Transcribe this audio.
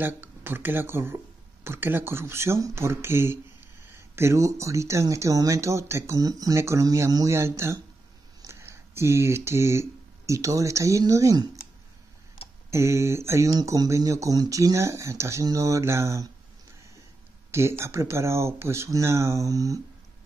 ¿Por qué la corrupción? Porque Perú ahorita en este momento está con una economía muy alta y todo le está yendo bien. Hay un convenio con China, está haciendo la que ha preparado pues una.